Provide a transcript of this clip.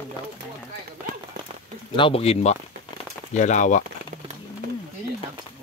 เราบ่กินบ่ ยายลาวอะ กินครับ